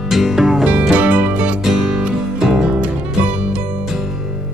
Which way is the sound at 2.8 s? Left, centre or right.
Right.